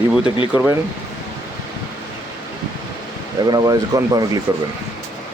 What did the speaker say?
রিভিউতে ক্লিক করবেন। এখন আবার কনফার্মে ক্লিক করবেন।